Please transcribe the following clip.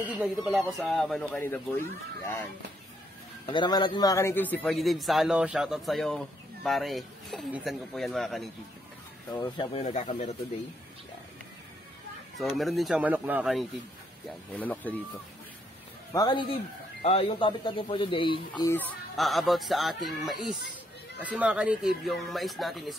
Nandito pala ako sa Manukan ni The Boy. Yan. Cameraman natin mga kanitive, si Ferdy Dave Salo. Shoutout sa'yo, pare. Minsan ko po yan mga kanitive. So, siya po yung nagkakamera today. Yan. So, meron din siyang manok mga kanitive. Yan, may manok siya dito. Mga kanitive, yung topic natin for today is about sa ating mais. Kasi mga kanitive, yung mais natin is